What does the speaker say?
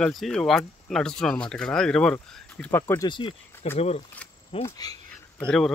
కలిసి వాక్ నడుస్తున్నాం అనమాట. ఇక్కడ రివర్ ఇటు పక్క వచ్చేసి ఇక్కడ రివరు, అది రివరు.